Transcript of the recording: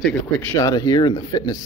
Take a quick shot of here in the fitness